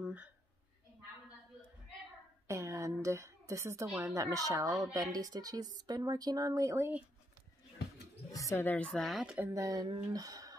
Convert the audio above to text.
And this is the one that Michelle Bendy Stitchy's been working on lately. So there's that. And then